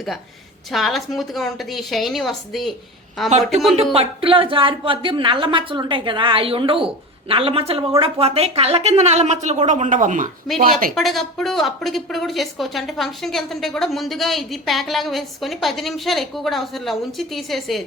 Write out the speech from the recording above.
చాలా స్మూత్ గా ఉంటుంది, షైనీ వస్తుంది. పట్టుకుంటే పట్టులో జారిపోద్ది. నల్ల మచ్చలు ఉంటాయి కదా, అవి ఉండవు. నల్ల మచ్చలు కూడా పోతాయి, కళ్ళ కింద నల్ల మచ్చలు కూడా ఉండవమ్మా. మీరు పోతాయి. ఎప్పటికప్పుడు అప్పటికిప్పుడు కూడా చేసుకోవచ్చు. అంటే ఫంక్షన్కి వెళ్తుంటే కూడా ముందుగా ఇది ప్యాక్ లాగా వేసుకొని 10 నిమిషాలు ఎక్కువ కూడా అవసరం లేదు, ఉంచి తీసేసేయచ్చు.